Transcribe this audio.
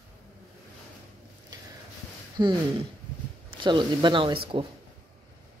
चलो जी बनाओ इसको।